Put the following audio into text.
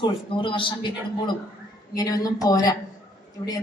School 100 വർഷം പിന്നിടുമ്പോഴും ഇങ്ങനെയൊന്നും പോരാ. ഇവിടെ.